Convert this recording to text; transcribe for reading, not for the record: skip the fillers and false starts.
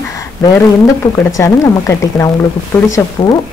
வேறு எந்த பூ கிடைச்சாலும் நம்ம கட்டிக்கலாம், உங்களுக்கு பிடிச்ச பூ.